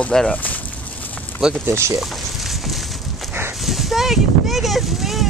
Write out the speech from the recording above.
Hold that up. Look at this shit. This bag is big as me.